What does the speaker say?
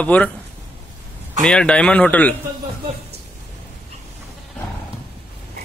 Near Diamond Hotel.